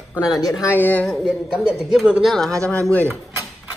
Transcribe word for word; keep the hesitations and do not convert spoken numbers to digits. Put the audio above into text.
Con này là điện hai, điện cắm điện trực tiếp luôn các nhá, là hai trăm hai mươi này.